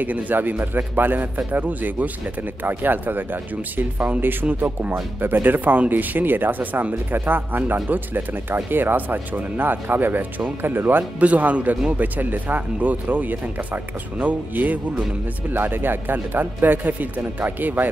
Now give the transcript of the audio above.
የግንዛቤ መድረክ ባለመፈጠሩ ዜጎች ለጥንቃቄ አልተዘጋጁም ሲል ፋውንዴሽኑ ጠቁሟል። በበድር ፋውንዴሽን የዳሰሳ ምልከታ አንዳንዶች ለጥንቃቄ ራሳቸውንና አካባቢያቸውን ከልሏል፣ ብዙሃኑ ደግሞ በቸልታ እንደወትሮው እየተንቀሳቀሱ ነው። ይህ ሁሉንም ሕዝብ ለአደጋ ያጋልጣል። በከፊል ጥንቃቄ።